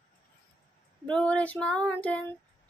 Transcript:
Blue Ridge Mountain.